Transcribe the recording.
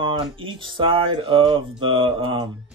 On each side of the